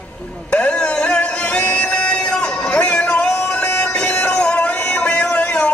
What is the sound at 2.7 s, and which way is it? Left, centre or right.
Music, centre.